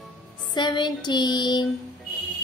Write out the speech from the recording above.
17.